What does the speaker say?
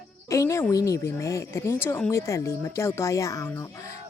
အိမ်နဲ့ဝေးနေပေမဲ့သီတင်းကျွတ်အငွေ့သက်လေးမပျောက်သွားရအောင်တော့။